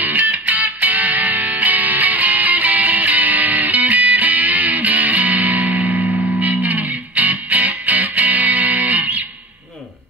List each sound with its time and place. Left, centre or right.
0.0 s music: right